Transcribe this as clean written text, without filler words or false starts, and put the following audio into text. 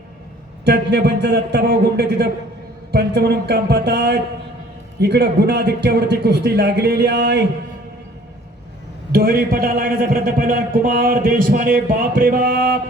तज्ञ पंच दत्ताभाऊ गुंडे तिथं पंच म्हणून काम पाहतात. इकडं गुणाधिक्यावरती कुस्ती लागलेली आहे. दोहरी पटा लागण्याचा प्रयत्न पहिलवान कुमार देशमाने. बाप रे बाप.